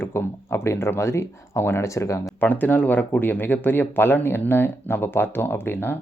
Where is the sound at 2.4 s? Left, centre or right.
Left.